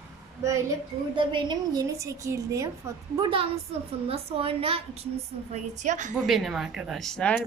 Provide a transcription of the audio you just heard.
Böyle burada benim yeni çekildiğim fotoğraf. Burada ana sınıfında, sonra ikinci sınıfa geçiyor. Bu benim arkadaşlar.